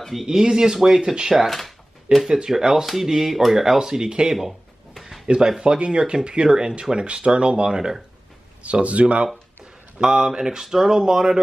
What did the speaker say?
The easiest way to check if it's your LCD or your LCD cable is by plugging your computer into an external monitor. So let's zoom out. An external monitor.